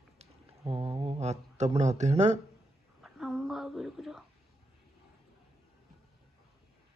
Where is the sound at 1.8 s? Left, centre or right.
Right.